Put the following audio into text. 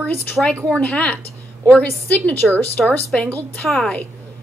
His tricorn hat, or his signature star-spangled tie.